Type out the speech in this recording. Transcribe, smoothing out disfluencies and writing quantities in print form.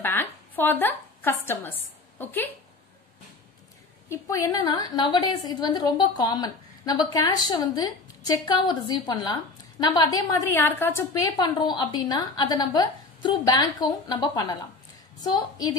Bank for the customers. Okay, இப்போ என்னன்னா nowadays இது வந்து ரொம்ப காமன். நம்ம கேஷை வந்து செக்காவும் ரிசீவ் பண்ணலாம். நம்ம அதே மாதிரி யாருக்காச்சும் பே பண்றோம் அப்படின்னா அதை நம்ம த்ரூ பேங்க்கும் நம்ம பண்ணலாம். சோ இது.